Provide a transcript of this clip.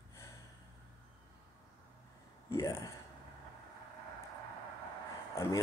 Yeah. I mean,